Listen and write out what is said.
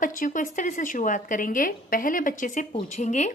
बच्चे को इस तरह से शुरुआत करेंगे, पहले बच्चे से पूछेंगे।